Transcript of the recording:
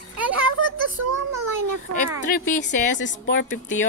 And how about the suomalainen flag? If 3 pieces is 450.